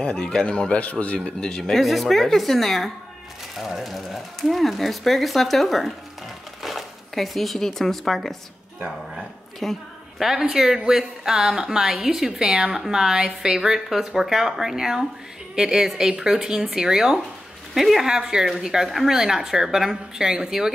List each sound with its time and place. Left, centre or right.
0.0 s speech: left
1.6 s speech: centre
9.6 s a sound: centre
10.2 s speech: centre
18.0 s speech: centre